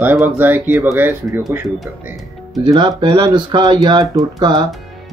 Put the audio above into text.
वक्त ज़ाया किए बगैर इस वीडियो को शुरू करते हैं। तो जनाब, पहला नुस्खा या टोटका।